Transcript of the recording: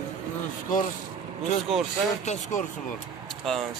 Скорость. Bu скорость, ha? To'rtta скорость i bor. Ha.